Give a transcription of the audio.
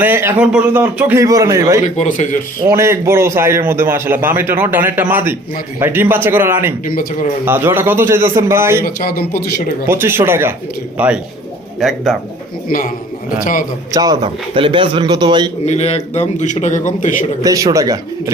মানে এখন পর্যন্ত আমার চোখেই পড়ে নাই ভাই। অনেক বড় সাইজের। অনেক বড় সাইজের মধ্যে মাশাআল্লাহ। বামেরটা নট, ডানেরটা মাদি। মাদি। ভাই ডিম বাচ্চা করা রানিং। ডিম বাচ্চা করা রানিং। আর জোড়াটা কত চাইতেছেন ভাই? এটা চা দাম 2500 টাকা। 2500 টাকা। ভাই একদম? না না না, এটা চা দাম। চাওয়া দাম। তাহলে বেচবেন কত ভাই? নিলে একদম 200 টাকা কম, 2300 টাকা। 2300 টাকা।